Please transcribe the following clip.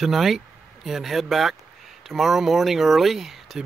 Tonight and head back tomorrow morning early to